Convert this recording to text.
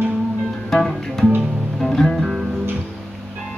(no speech)